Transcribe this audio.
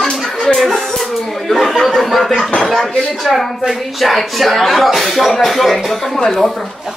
Hijo de su, yo no puedo tomar tequila. ¿Qué le echaron, Saidi? Tequila. Yo tomo del otro.